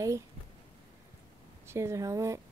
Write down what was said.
She has her helmet.